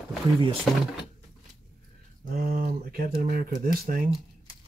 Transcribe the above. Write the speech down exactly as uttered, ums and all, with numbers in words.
The previous one. Um, a Captain America, this thing.